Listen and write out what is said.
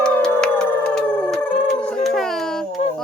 주세요.